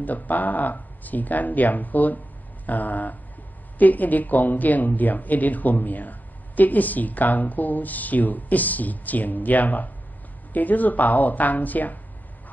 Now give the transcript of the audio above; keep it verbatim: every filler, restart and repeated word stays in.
就把握时间念佛啊，得一日光景，念一日佛名，得一时功夫，受一时净业啊，也就是把握当下。